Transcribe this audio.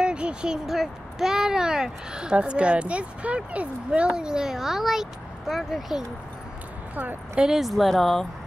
Burger King Park better. That's good. This park is really little. I like Burger King Park. It is little.